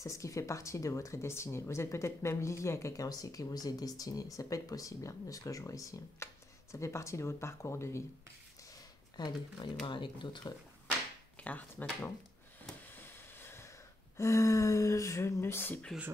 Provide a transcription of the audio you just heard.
C'est ce qui fait partie de votre destinée. Vous êtes peut-être même lié à quelqu'un aussi qui vous est destiné. Ça peut être possible, hein, de ce que je vois ici. Ça fait partie de votre parcours de vie. Allez, on va aller voir avec d'autres cartes maintenant. Je ne sais plus.